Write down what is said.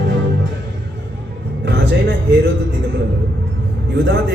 రాజైన హేరోదు దినములలో యూదా.